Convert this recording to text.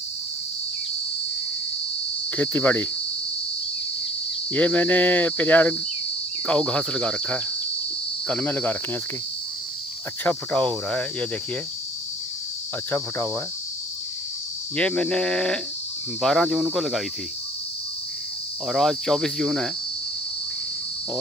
खेती बाड़ी, ये मैंने पेरियार काऊ घास लगा रखा है, कलमें लगा रखी हैं इसकी। अच्छा फुटाव हो रहा है, ये देखिए अच्छा फुटाव है। ये मैंने 12 जून को लगाई थी और आज 24 जून है।